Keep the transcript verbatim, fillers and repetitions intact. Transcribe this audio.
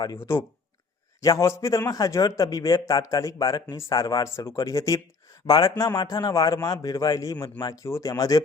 પાડ્યું હતું, જ્યાં હોસ્પિટલમાં હાજર તબીબે તાત્કાલિક બાળકની સારવાર શરૂ કરી હતી. બાળકના માથાના વાળમાં ભેળવાયેલી મધમાખીઓ તેમજ